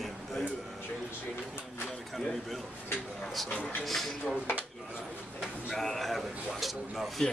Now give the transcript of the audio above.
That you got to kind of rebuild. And so, I haven't watched them enough.